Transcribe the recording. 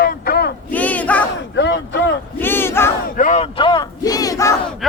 영장! 기각! 영장! 기각! 영장! 기각!